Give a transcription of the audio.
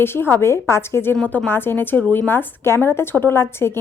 বেশি হবে, 5 কেজির মতো মাছ এনেছে, রুই মাছ। ক্যামেরাতে ছোট লাগছে।